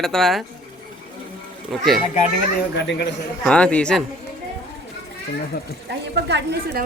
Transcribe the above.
పెడతావా? Okay. Garden కూడా sir. తీసాను.